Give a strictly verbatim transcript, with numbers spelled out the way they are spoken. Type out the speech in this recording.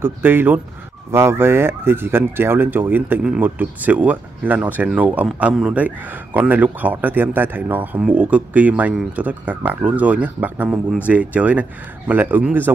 Cực kỳ luôn. Và về thì chỉ cần treo lên chỗ yên tĩnh một chút xíu là nó sẽ nổ âm âm luôn đấy. Con này lúc hot thì em tay thấy nó múa cực kỳ mạnh cho tất cả các bác luôn rồi nhé. Bác nào mà muốn dễ chơi này mà lại ứng cái dòng.